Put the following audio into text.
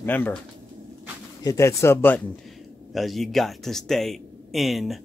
Remember, hit that sub button, because you got to stay in.